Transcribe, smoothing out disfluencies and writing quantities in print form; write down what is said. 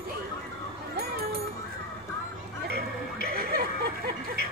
Hello.